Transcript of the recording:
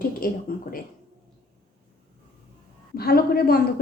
ঠিক এরকম করে ভালো করে বন্ধ।